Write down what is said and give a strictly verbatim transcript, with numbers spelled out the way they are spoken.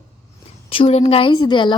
చూడండి గైస్, ఇది ఎలా.